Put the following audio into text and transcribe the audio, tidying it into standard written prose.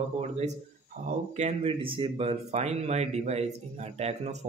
About guys, how can we disable Find My Device in a Tecno phone?